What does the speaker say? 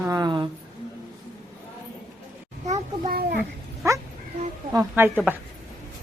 ಹಾಂ, ಆಯಿತು ಬಾ.